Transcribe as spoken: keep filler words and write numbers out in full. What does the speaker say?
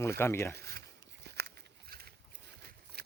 உங்களுக்கு காமிக்கிறேன்.